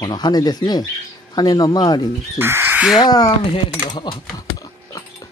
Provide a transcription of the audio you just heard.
この羽ですね。羽の周りについて、やめろ。